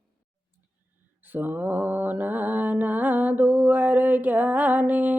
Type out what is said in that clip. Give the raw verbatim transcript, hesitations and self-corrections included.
સોનાના દુવાર ક્યાને.